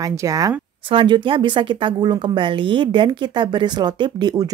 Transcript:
Panjang. Selanjutnya bisa kita gulung kembali dan kita beri selotip di ujung.